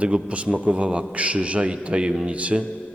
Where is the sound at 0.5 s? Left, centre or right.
Right.